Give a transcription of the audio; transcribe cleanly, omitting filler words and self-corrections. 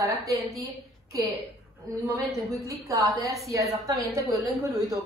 Stare attenti che nel momento in cui cliccate sia esattamente quello in cui lui tocca.